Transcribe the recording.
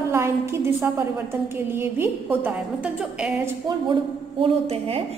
Line की दिशा परिवर्तन के लिए भी होता है। मतलब जो एज पोल वुड पोल होते हैं।